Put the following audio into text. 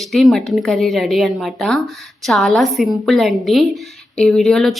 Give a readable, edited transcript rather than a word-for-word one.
Mutton curry ready అనమాట. చాలా simple అండి. ఈ వీడియోలో.